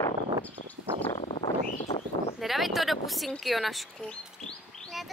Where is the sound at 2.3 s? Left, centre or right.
Centre.